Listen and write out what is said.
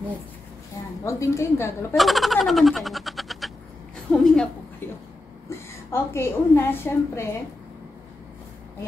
Move. Ayan. Huwag din kayong gagalaw. Pero huminga naman kayo. Huminga po kayo. Okay, una, syempre,